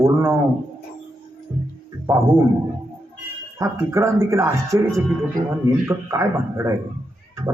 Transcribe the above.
बोलणं पाहून हा किकरान देखील आश्चर्यचकित होतो, हा नेमकं काय भानगड आहे.